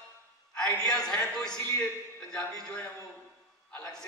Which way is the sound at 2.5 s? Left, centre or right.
Centre.